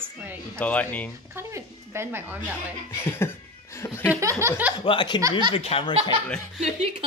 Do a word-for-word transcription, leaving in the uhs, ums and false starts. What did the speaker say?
Wait, The lightning. I can't even bend my arm that way. Well, I can move the camera, Caitlin. No, you can't.